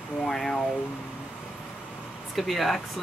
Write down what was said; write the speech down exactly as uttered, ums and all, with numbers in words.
Wow. It's gonna be an excellent.